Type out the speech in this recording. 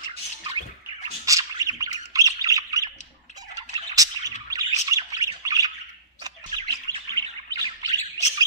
(no speech)